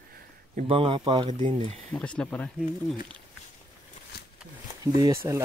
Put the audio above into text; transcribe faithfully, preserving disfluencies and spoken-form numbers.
Iba nga pare din eh. Makisla pare. D S L.